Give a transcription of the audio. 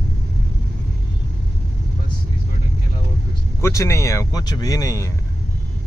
बस इस बटन के अलावा कुछ नहीं। कुछ नहीं है, कुछ भी नहीं है।